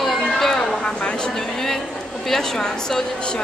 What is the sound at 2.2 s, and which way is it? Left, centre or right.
A woman's voice, centre.